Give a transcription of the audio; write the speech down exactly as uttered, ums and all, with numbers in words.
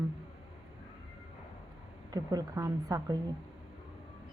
Triple खांब, साखळी.